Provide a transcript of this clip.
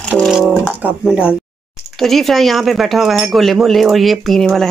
तो कप में डाल। तो जी फ्रेंड यहाँ पे बैठा हुआ है गोले मोले और ये पीने वाला।